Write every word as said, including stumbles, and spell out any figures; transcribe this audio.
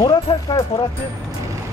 보라트 할까요? 보라트?